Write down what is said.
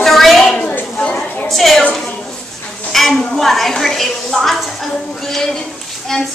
3, 2, and 1. I heard a lot of good answers.